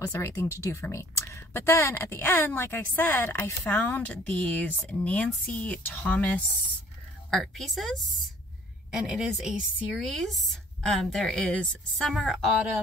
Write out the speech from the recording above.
Was the right thing to do for me. But then at the end, like I said, I found these Nancy Thomas art pieces, and it is a series. There is summer, autumn,